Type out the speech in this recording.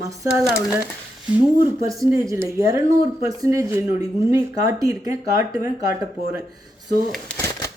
மசாலாவில் 100% இல்லை, 200% என்னுடைய உண்மையை காட்டியிருக்கேன், காட்டுவேன், காட்ட போகிறேன். ஸோ.